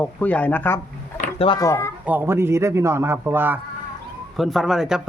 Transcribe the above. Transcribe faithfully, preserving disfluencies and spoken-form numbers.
ผู้ใหญ่นะครับ แต่ว่าก็ออกออกพอดีได้อพี่น้องนะครับ เพราะว่า เพิ่นฝันว่าได้จับ